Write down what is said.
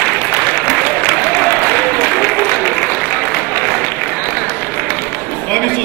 Ich freue mich so.